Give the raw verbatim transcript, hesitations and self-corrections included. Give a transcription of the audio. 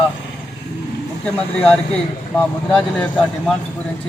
ముఖ్యమంత్రి గారికి మా ముదిరాజుల యొక్క డిమాండ్స్ గురించి.